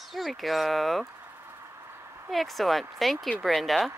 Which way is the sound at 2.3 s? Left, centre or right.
Centre.